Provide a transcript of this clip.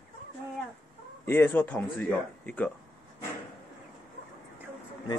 没有。爷爷说桶子有一个。